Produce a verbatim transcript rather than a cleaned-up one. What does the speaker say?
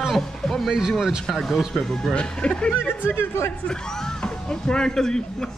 What made you want to try ghost pepper, bro? Nigga took his glasses. I'm crying because you.